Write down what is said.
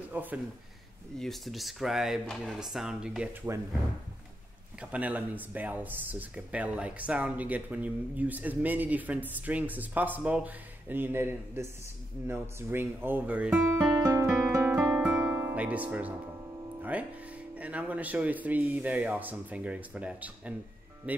Often used to describe, you know, the sound you get when Campanella means bells, so it's like a bell-like sound you get when you use as many different strings as possible, and you let this notes ring over it, like this, for example. All right, and I'm going to show you three very awesome fingerings for that, and